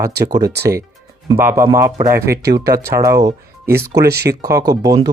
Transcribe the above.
সাহায্য করেছে। বাবা মা, প্রাইভেট টিউটার ছাড়াও স্কুলের শিক্ষক ও বন্ধু।